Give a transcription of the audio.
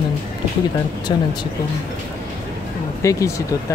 또 거기다 저는 지금 baggage도.